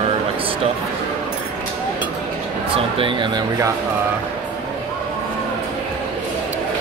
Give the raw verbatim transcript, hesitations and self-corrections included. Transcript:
Like stuffed with something, and then we got uh,